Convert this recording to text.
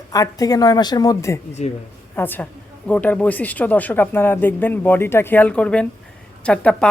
8 থেকে 9 মাসের মধ্যে। জি ভাই। আচ্ছা, গোটার বৈশিষ্ট্য দর্শক আপনারা দেখবেন, বডিটা খেয়াল করবেন, চারটা পা।